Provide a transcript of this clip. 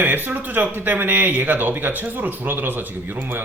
Absolute 적기 때문에 얘가 너비가 최소로 줄어들어서 지금 이런 모양.